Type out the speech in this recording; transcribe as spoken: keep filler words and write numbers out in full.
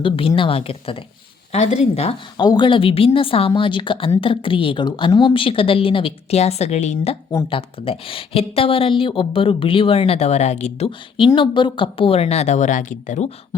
ಭಿನ್ನವಾಗಿರ್ತದೆ. ಆದ್ದರಿಂದ ಅವುಗಳ ವಿಭಿನ್ನ ಸಾಮಾಜಿಕ ಅಂತರ್ಕ್ರಿಯೆಗಳು ಆನುವಂಶಿಕದಲ್ಲಿನ ವ್ಯತ್ಯಾಸಗಳಿಂದ ಉಂಟಾಗ್ತದೆ. ಹೆತ್ತವರಲ್ಲಿ ಒಬ್ಬರು ಬಿಳಿ ವರ್ಣದವರಾಗಿದ್ದು ಇನ್ನೊಬ್ಬರು ಕಪ್ಪು ವರ್ಣದವರಾಗಿದ್ದರೂ.